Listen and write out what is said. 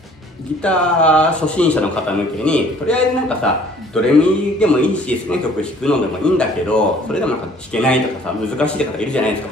ギター初心者の方向けに、とりあえずなんかさ、ドレミでもいいし、好きな曲弾くのでもいいんだけど、それでもなんか弾けないとかさ、難しいって方いるじゃないですか。